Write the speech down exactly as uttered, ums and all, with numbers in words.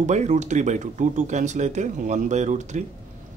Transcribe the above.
By root three by two two two cancel అయితే one by root three.